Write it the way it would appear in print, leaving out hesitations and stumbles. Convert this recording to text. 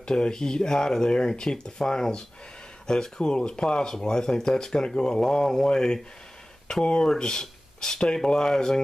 heat out of there and keep the finals as cool as possible. I think that's going to go a long way towards stabilizing.